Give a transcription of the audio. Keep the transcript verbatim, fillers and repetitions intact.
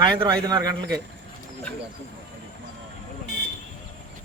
సాయంత్రం ఐదున్నర గంటలకి.